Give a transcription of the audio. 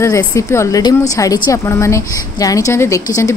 Recipe already ମୁଁ ଛାଡ଼ିଛି, ଆପଣମାନେ ଜାଣିଛନ୍ତି, ଦେଖିଛନ୍ତି।